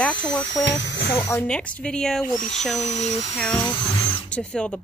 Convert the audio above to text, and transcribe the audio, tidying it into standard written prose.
That to work with. So our next video will be showing you how to fill the